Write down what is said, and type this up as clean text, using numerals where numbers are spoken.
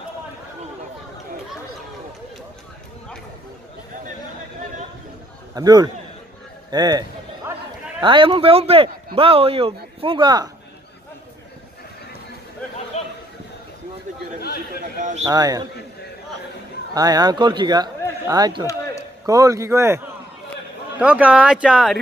Abdul. Haya, mpe mbao hiyo, funga. Haya. Haya, goal kick. Acho. Goal kick we. Toka, acha.